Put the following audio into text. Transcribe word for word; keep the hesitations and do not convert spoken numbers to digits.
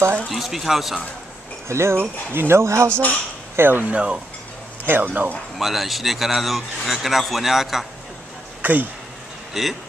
Do you speak Hausa? Hello? You know Hausa? Hell no. Hell no. Malam, shi ne kana zo kana fone haka? Kai. Eh?